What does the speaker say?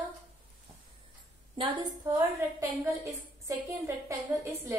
Now this third rectangle is, second rectangle is